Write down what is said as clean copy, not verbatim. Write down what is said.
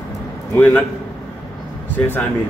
Mu ne nag 500 000.